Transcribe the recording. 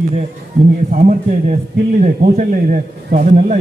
ಇದೆ, ನಿಮಗೆ ಸಾಮರ್ಥ್ಯ ಇದೆ, ಸ್ಕಿಲ್ ಇದೆ, ಕೌಶಲ್ಯ ಇದೆ. ಸೊ ಅದನ್ನೆಲ್ಲ.